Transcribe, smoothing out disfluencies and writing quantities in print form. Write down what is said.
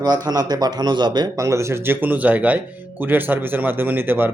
বা থানাতে পাঠানো যাবে, বাংলাদেশের যে কোনো জায়গায় কুরিয়ার সার্ভিসের মাধ্যমে নিতে পারবে।